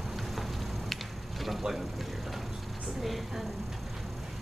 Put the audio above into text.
I'm not playing the committee or not. So,